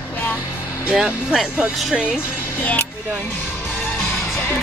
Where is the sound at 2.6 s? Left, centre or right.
Left.